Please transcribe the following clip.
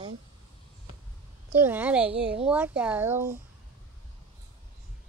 Chứ ngã đèn dây điện quá trời luôn.